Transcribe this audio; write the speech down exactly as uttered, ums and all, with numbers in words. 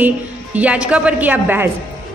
ने याचिका पर किया बहस।